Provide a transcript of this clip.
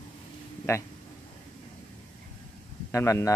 Đây. Nên mình.